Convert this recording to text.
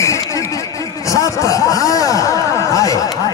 سپ، ہاں، ہائے۔